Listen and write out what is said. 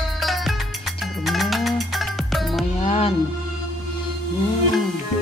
Jarumnya lumayan.